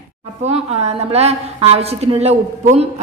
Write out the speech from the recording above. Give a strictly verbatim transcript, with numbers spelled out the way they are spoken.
അപ്പോൾ നമ്മൾ ആവശ്യത്തിനുള്ള ഉപ്പും.